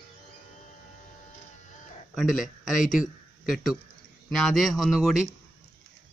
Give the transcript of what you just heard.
കണ്ടില്ലേ, ആ ലൈറ്റ് കെട്ടു. ഞാൻ ആദ്യം ഒന്നുകൂടി.